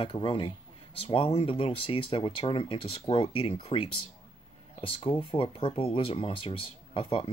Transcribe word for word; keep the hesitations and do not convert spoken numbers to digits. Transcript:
Macaroni, swallowing the little seeds that would turn them into squirrel-eating creeps. A school full of purple lizard monsters, I thought.